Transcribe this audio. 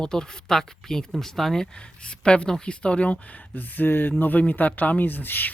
Motor w tak pięknym stanie, z pewną historią, z nowymi tarczami, z